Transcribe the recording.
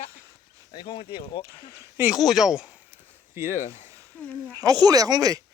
อันนี้ของตีโอ้ นี่คู่เจ้า ปีเด้อ เอาคู่แรกของพี่